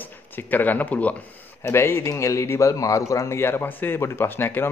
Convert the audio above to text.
Check කරගන්න පුළුවන්. හැබැයි ඉතින් LED bulb මාරු කරන්න ගියාට පස්සේ පොඩි ප්‍රශ්නයක් එනවා.